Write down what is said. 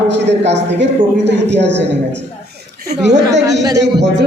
ঋষিদের কাছ থেকে প্রকৃত ইতিহাস জেনে গেছে। গৃহত্যাগী এই ভদ্র।